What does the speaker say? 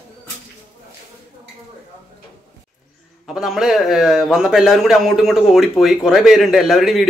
അപ്പോൾ നമ്മൾ വന്നപ്പോൾ എല്ലാവരും കൂടി അങ്ങോട്ടും ഇങ്ങോട്ടും ഓടിപ്പോയി. കുറേ പേരുണ്ട്, എല്ലാവരുടെയും വീഡിയോ.